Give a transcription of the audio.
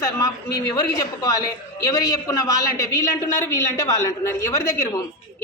Sir మేము ఎవరికి చెప్పుకోవాలి? ఎవరికి చెప్పుకున్న వాళ్ళంటే వీళ్ళు అంటున్నారు, వీళ్ళంటే వాళ్ళు అంటున్నారు. ఎవరి దగ్గర పోము?